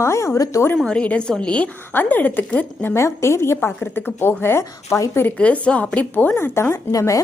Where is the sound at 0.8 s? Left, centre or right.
Centre.